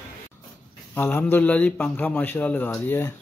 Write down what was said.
अल्हम्दुलिल्लाह जी पंखा माशाअल्लाह लगा दिया है।